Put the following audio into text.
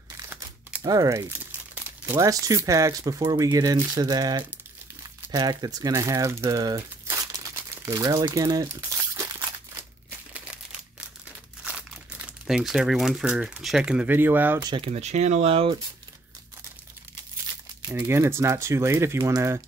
All right, the last two packs before we get into that pack that's going to have the relic in it. Thanks everyone for checking the video out, checking the channel out. And again, it's not too late if you want to